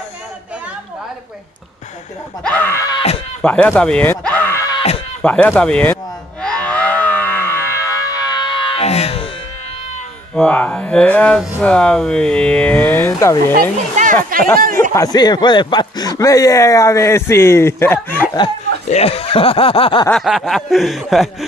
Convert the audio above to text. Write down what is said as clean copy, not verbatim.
Dale, pues. Vaya, está bien. Vaya, está bien. Vaya, está bien. Está bien. Así fue de paz. Me llega Messi.